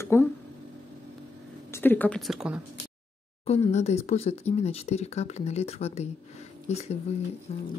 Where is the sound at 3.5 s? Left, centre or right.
Left.